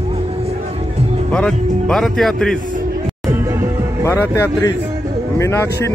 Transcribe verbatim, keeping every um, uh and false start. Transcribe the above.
Bharat Bharat Yatris Bharat Yatris Meenakshi.